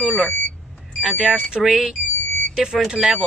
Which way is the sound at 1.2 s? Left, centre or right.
Right.